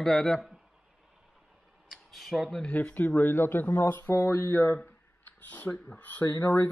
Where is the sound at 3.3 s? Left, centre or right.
Left.